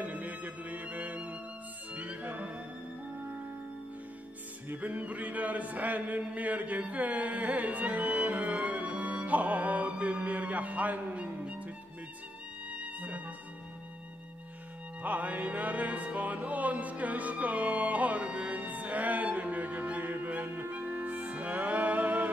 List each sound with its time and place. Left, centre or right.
0.0 s music: right
4.6 s chant: right
12.8 s music: right
15.0 s music: right